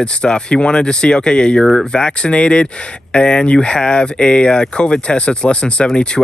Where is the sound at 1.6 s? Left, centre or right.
Centre.